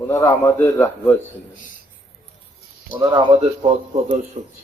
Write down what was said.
ওনারা আমাদের রাহবার ছিলেন, ওনারা আমাদের পথ প্রদর্শক।